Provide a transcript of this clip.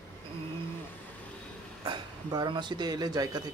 বারাণসীতে এলে জায়গা থেকে।